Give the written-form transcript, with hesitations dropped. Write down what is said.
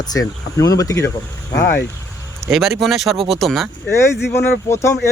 আপনি অনুভূতি কিরকম? ভাই, এবারই মনে হয় সর্বপ্রথম না? এই জীবনের প্রথম।